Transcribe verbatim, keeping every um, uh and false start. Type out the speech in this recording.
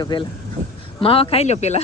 પેલા માવા ખાઈ લો પેલા.